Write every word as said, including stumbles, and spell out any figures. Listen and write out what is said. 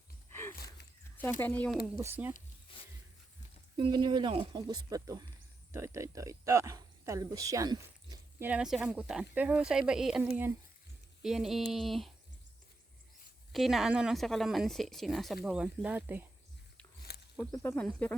Saan kaya yung ugbos niya? Yung ganito lang, oh, ugbos pa to. Ito, ito, ito, ito. Talbos yan. Yan naman si rambutan. Pero sa iba, i, ano yan. Yan i... Kinaano lang sa kalamansi, sinasabawan. Dati. Huwag pa man. Pero